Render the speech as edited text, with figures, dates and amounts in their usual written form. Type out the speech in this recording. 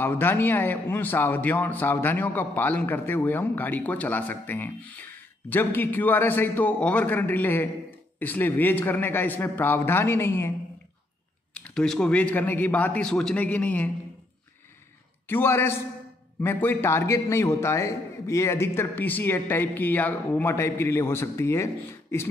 सावधानियां हैं उन सावधानियों का पालन करते हुए हम गाड़ी को चला सकते हैं। जबकि QRSI तो over current relay है, इसलिए वेज करने का इसमें प्रावधान ही नहीं है, तो इसको वेज करने की बात ही सोचने की नहीं है। QRS में कोई टारगेट नहीं होता है, ये अधिकतर PC8 type की या ओमा टाइप की रिले हो सकती है। इसमें।